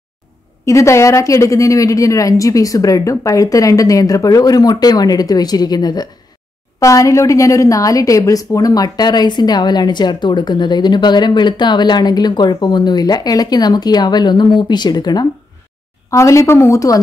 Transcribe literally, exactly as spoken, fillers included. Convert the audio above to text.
ഇത് തയ്യാറാക്കി എടുക്കുന്നതിന് വേണ്ടിയിട്ട് ഞാനൊരു അഞ്ച് പീസ് ബ്രെഡും പഴുത്ത രണ്ട് നേന്ത്രപ്പഴവും ഒരു മുട്ടയുമാണ് എടുത്തു വെച്ചിരിക്കുന്നത്. പാനിലോട്ട് ഞാനൊരു നാല് ടേബിൾ സ്പൂണ് മട്ട റൈസിന്റെ അവലാണ് ചേർത്ത് കൊടുക്കുന്നത്. ഇതിനു പകരം വെളുത്ത അവലാണെങ്കിലും കുഴപ്പമൊന്നുമില്ല. ഇളക്കി നമുക്ക് ഈ അവലൊന്ന് മൂപ്പിച്ചെടുക്കണം. അവലിപ്പോൾ മൂത്ത് വന്നു.